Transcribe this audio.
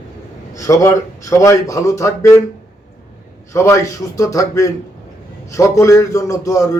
সবাই ভালো থাকবেন, সবাই সুস্থ থাকবেন, সকলের জন্য দোয়া।